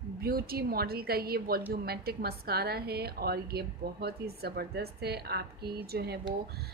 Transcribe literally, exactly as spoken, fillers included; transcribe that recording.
Beauty model का ये volumetric mascara है और ये बहुत ही ज़बरदस्त है। आपकी जो है वो।